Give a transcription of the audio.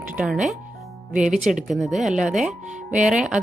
ഇട്ടിട്ടാണ് വേവിച്ചെടുക്കുന്നത്. അല്ലാതെ വേറെ.